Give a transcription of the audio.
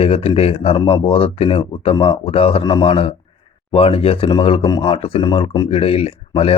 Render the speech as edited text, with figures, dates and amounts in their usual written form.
അദ്ദേഹത്തിന്റെ നർമ്മബോധത്തിന് ഉത്തമ ഉദാഹരണമാണ്. വാണിജ്യ സിനിമകൾക്കും ആർട്ട് സിനിമകൾക്കും ഇടയിൽ.